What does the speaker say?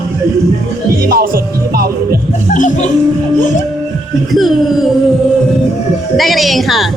อีนี่เมาสุดอีนี่เมาสุดเนี่ย คือ ได้กันเองค่ะ